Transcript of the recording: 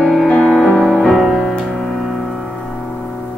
(no speech)